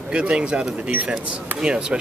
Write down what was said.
Good things out of the defense, especially.